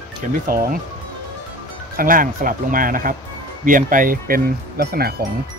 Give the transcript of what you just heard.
เข็มที่ 2 ข้างล่างสลับลงมานะครับ เวียนไปเป็นลักษณะของ